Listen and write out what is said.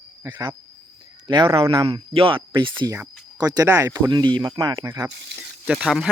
นะครับ แล้วเรานำยอดไปเสียบก็จะได้ผลดีมากๆนะครับ จะทำให้